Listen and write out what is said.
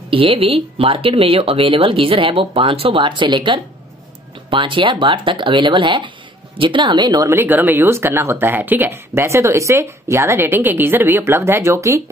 ये भी मार्केट में जो अवेलेबल गीजर है वो 500 वाट से लेकर 5000 वाट तक अवेलेबल है, जितना हमें नॉर्मली घरों में यूज करना होता है, ठीक है। वैसे तो इससे ज्यादा रेटिंग के गीजर भी उपलब्ध है जो कि